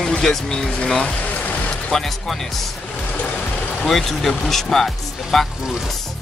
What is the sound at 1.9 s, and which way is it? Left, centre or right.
Speech, centre.